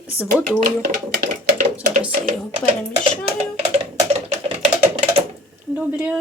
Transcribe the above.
З водою. Зараз я його перемішаю. Добре.